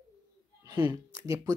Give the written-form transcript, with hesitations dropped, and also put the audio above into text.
They put